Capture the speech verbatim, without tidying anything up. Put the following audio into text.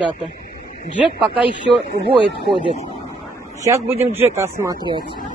Ребята, Джек пока еще воет, ходит. Сейчас будем Джека осматривать.